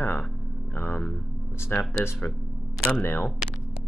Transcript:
Let's snap this for thumbnail.